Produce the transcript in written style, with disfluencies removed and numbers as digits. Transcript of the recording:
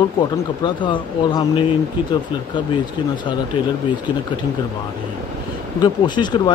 और कॉटन कपड़ा था और हमने इनकी तरफ लड़का भेज के ना, सारा टेलर भेज के ना कटिंग करवा रहे हैं, क्योंकि कोशिश करवा।